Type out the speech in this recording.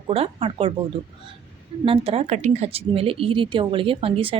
ಕೂಡ ಮಾಡ್ಕೊಳ್ಬೋದು. ನಂತರ ಕಟಿಂಗ್ ಹಚ್ಚಿದ ಮೇಲೆ ಈ ರೀತಿ ಅವುಗಳಿಗೆ ಫಂಗಿಸೈಡ್.